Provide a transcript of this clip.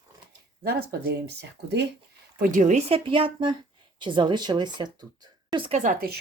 Зараз подивимося, куди поділися п'ятна чи залишилися тут. Хочу сказати, що